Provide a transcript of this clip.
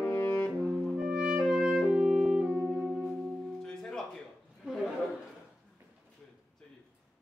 저희 새로 할게요. 저기.